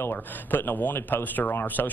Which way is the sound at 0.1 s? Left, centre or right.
Left.